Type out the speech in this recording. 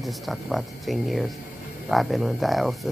Just talked about the 10 years that I've been on dialysis.